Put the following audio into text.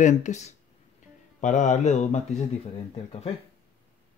Para darle dos matices diferentes al café.